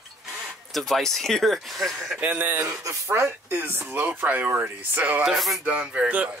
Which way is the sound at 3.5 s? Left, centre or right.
Right.